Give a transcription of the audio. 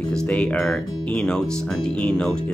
Because they are E notes and the E note is